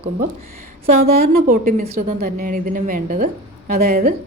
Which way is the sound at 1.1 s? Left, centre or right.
Right.